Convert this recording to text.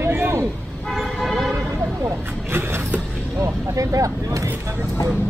Oh, pasensya.